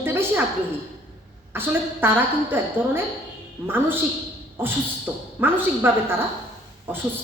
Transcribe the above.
বেশি আগ্রহী, আসলে তারা কিন্তু এক ধরনের মানসিক অসুস্থ, মানসিকভাবে তারা অসুস্থ।